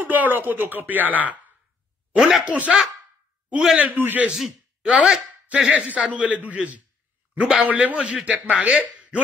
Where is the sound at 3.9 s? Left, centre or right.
Right.